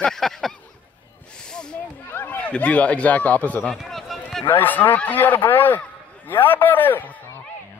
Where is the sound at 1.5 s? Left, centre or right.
Centre.